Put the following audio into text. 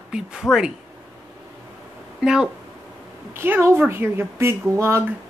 Be pretty. Now, get over here, you big lug.